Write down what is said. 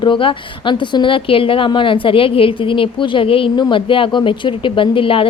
ರೋಗ ಅಂತ ಸುನಂದ ಕೇಳಿದಾಗ, ಅಮ್ಮ ನಾನು ಸರಿಯಾಗಿ ಹೇಳ್ತಿದ್ದೀನಿ, ಪೂಜಾಗೆ ಇನ್ನೂ ಮದುವೆ ಆಗೋ ಮೆಚುರಿಟಿ ಬಂದಿಲ್ಲ.